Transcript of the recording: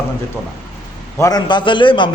যেত না, হরেন বাজালে মামলা।